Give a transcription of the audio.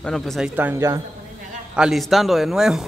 Bueno, pues ahí están ya alistando de nuevo.